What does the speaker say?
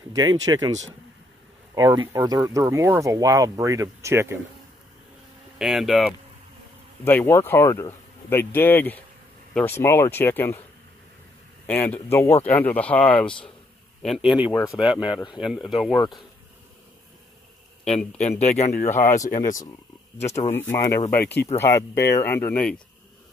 Game chickens are they're more of a wild breed of chicken, and they work harder. They dig. They're a smaller chicken, and they'll work under the hives and anywhere for that matter. And they'll work and dig under your hives. And it's just to remind everybody, keep your hive bare underneath.